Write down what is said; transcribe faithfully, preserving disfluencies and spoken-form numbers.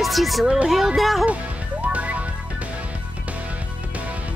He's a little healed now.